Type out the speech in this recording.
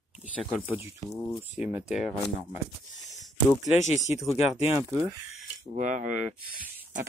Et ça colle pas du tout, c'est ma terre normale. Donc là, j'ai essayé de regarder un peu, voir à